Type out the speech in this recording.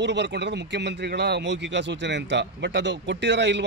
ಅವರು ಬರ್ಕೊಂಡಿರೋದು ಮುಖ್ಯಮಂತ್ರಿಗಳ ಮೌಖಿಕ ಸೂಚನೆ ಅಂತ, ಬಟ್ ಅದು ಕೊಟ್ಟಿದಾರಾ ಇಲ್ವಾ?